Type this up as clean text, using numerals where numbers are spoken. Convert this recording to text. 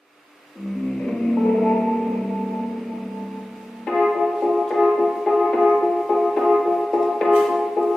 (no speech)